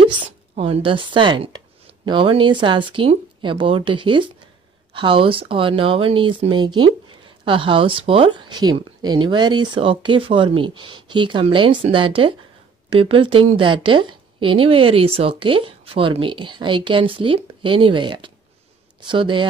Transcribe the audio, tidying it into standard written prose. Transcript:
On the sand. No one is asking about his house or no one is making a house for him. Anywhere is okay for me. He complains that people think that anywhere is okay for me. I can sleep anywhere. So they